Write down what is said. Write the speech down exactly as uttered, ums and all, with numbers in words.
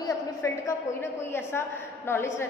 अपने फील्ड का कोई ना कोई ऐसा नॉलेज रहता।